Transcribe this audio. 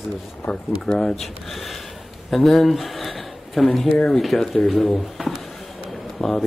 The parking garage. And then come in here, we've got their little lobby.